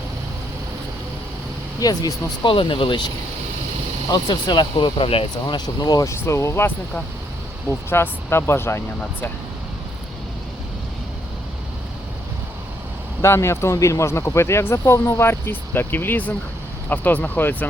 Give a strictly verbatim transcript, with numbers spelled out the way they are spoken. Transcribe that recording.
Є, звісно, сколи невеличкі, але це все легко виправляється. Головне, щоб нового щасливого власника був час та бажання на це. Даний автомобіль можна купити як за повну вартість, так і в лізинг. Авто знаходиться